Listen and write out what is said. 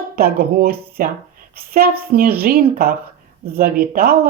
Так гостя, вся в сніжинках, завітала.